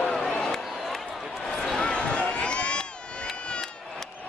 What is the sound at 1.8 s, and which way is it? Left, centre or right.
Run, left.